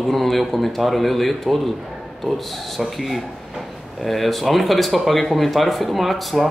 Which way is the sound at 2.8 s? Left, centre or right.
Centre.